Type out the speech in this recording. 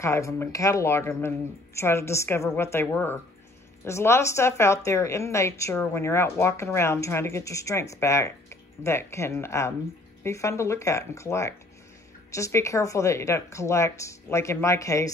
Archive them and catalog them and try to discover what they were. There's a lot of stuff out there in nature when you're out walking around trying to get your strength back that can be fun to look at and collect. Just be careful that you don't collect, like in my case,